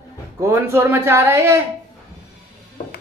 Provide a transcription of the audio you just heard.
कौन शोर मचा रहा है ये?